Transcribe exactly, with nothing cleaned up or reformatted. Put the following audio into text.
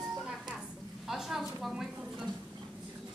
Până acasă. Așa am să fac, măicuță.